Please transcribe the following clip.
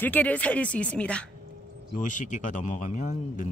들깨를 살릴 수 있습니다. 요 시기가 넘어가면.